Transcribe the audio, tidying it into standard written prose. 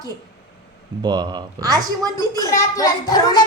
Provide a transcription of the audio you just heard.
बाप. अशी म्हणती ती. तुला धरून.